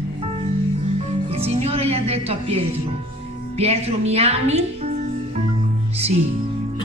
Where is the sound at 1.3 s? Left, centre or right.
Centre.